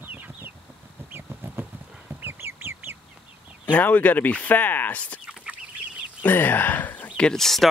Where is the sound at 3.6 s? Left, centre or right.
Left.